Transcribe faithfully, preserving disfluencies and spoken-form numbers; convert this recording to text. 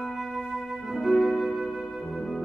(no speech)